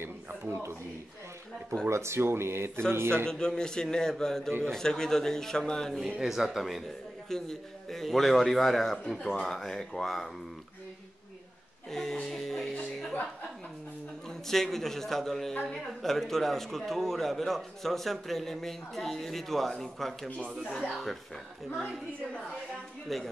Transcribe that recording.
Appunto di popolazioni e etnie. Sono stato 2 mesi in Nepal dove ho seguito degli sciamani. Esattamente. Quindi, volevo arrivare appunto a, ecco, a In seguito c'è stata l'apertura alla scultura, però sono sempre elementi rituali in qualche modo che mi legano.